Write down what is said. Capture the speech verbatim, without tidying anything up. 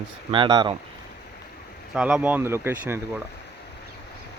మేడారం చాలా బాగుంది లొకేషన్ ఇది కూడా.